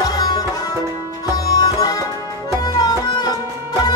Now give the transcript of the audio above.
(no speech)